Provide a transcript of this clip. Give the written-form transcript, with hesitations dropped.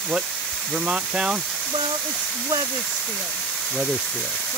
What Vermont town? Well, it's Weathersfield. Weathersfield.